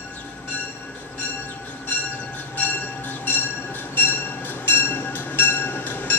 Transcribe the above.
(no speech)